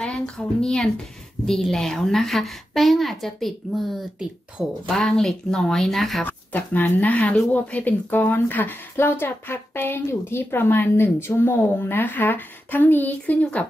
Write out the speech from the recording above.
ป้งเขาเนียนดีแล้วนะคะ แป้งอาจจะติดมือติดโถบ้างเล็กน้อยนะคะ จากนั้นนะคะรวบให้เป็นก้อนค่ะ เราจะพักแป้งอยู่ที่ประมาณ1ชั่วโมงนะคะ ทั้งนี้ขึ้นอยู่กับ